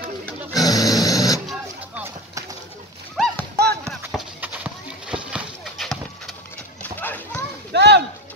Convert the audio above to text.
Down!